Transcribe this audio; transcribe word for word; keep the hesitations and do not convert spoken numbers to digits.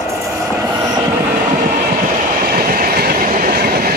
(no speech)